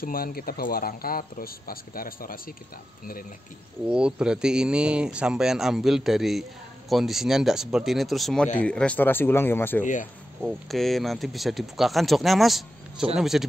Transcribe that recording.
Cuman kita bawa rangka, terus pas kita restorasi kita benerin lagi. Oh, berarti ini sampean ambil dari kondisinya ndak seperti ini terus semua direstorasi ulang ya Mas ya? Iya. Oke, nanti bisa dibukakan joknya Mas. Joknya bisa.